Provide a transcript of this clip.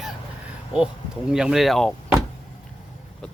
โอ้ถุงยังไม่ได้ออก